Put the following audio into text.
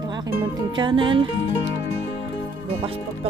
Ang aking munting channel. Bukas po.